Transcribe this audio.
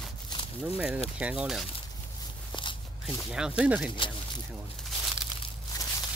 能卖那个甜高粱，很甜，真的很甜啊，甜高粱。